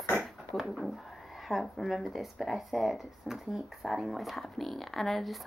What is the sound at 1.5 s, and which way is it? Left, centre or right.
Speech, centre.